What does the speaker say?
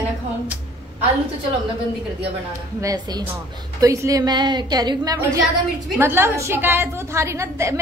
ना खाऊं। आलू तो चलो हमने बंद ही कर दिया बनाना। वैसे ही हाँ, तो इसलिए मैं कह रही हूँ कि मैं अपनी और ज्यादा मिर्च भी मतलब शिकायत वो थारी ना।